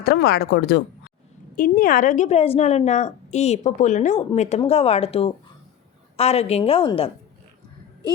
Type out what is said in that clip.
వాడకూడదు. ఇన్ని ఆరోగ్య ప్రయోజనాలున్న ఈ ఇప్ప పూలను మితంగా వాడుతూ ఆరోగ్యంగా ఉందాం.